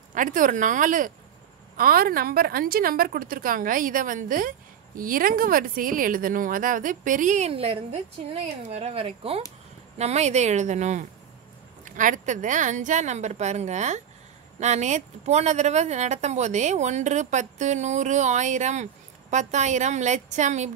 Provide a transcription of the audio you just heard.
அடுத்து ஒரு 4 6 number 5 number கொடுத்துருக்காங்க. இதை வந்து இறங்கு வரிசையில் எழுதணும். அதாவது பெரிய எண்ணில் இருந்து சின்ன எண் வர வரைக்கும் நம்ம இதை எழுதணும். அடுத்தது 5ஆம் நம்பர் பாருங்க. நான் போன தடவை நடத்தும் போதே 1, 10, 100, 1000, 10,000, லட்சம்.